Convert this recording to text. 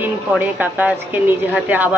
দিন পরে কাকা আজকে নিজে হাতে আবার।